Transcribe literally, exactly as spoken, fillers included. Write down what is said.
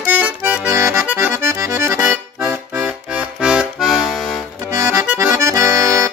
(no speech)